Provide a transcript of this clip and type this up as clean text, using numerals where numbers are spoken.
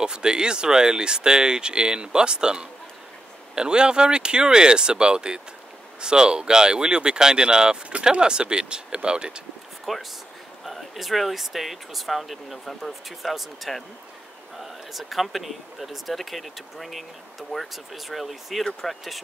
Of the Israeli Stage in Boston. And we are very curious about it. So, Guy, will you be kind enough to tell us a bit about it? Of course. Israeli Stage was founded in November of 2010 as a company that is dedicated to bringing the works of Israeli theater practitioners.